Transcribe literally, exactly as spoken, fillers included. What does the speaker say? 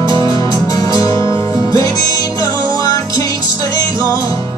Baby, you know I can't stay long.